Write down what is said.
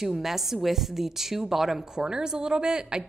To mess with the two bottom corners a little bit. I